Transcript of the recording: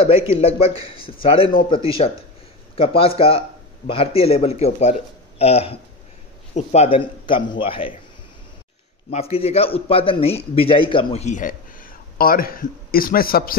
है कि लगभग 9.5% कपास का भारतीय लेवल के ऊपर उत्पादन कम हुआ है। माफ़ कीजिएगा, उत्पादन नहीं, बिजाई कम हुई है। और इसमें सबसे